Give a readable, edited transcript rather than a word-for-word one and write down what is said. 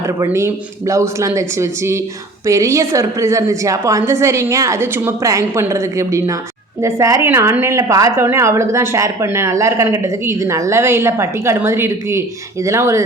Order பண்ணி ப்ளவுஸ்லாம் தைச்சி வச்சு பெரிய சர்ப்ரைஸாக இருந்துச்சு. அப்போ அந்த சாரீங்க அது சும்மா ப்ராங்க் பண்ணுறதுக்கு அப்படின்னா. இந்த சாரியை நான் ஆன்லைனில் பார்த்தோன்னே அவளுக்கு தான் ஷேர் பண்ணேன். நல்லா இருக்கான்னு கேட்டதுக்கு இது நல்லாவே இல்லை, பட்டிக்காடு மாதிரி இருக்குது, இதெல்லாம் ஒரு.